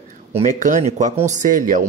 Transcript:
O mecânico aconselha o